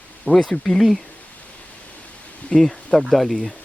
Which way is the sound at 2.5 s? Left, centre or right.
Left.